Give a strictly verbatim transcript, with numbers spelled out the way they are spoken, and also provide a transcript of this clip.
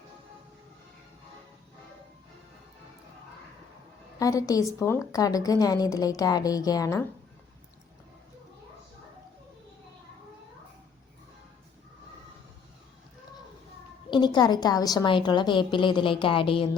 അര ടീസ്പൂൺ കടുക് ഞാൻ ഇതിലേക്ക് ആഡ് ചെയ്യുകയാണ്. ഇനി കറിക്ക് ആവശ്യമായിട്ടുള്ള വേപ്പില ഇതിലേക്ക് ആഡ് ചെയ്യുന്നു.